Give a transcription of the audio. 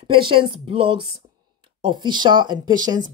Patience Blogs Official and Patience.